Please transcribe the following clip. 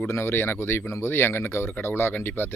கூடினவர் எனக்கு உதவி பண்ணும்போது என் கண்ணுக்கு அவர் கடவுளாக கண்டிப்பாக.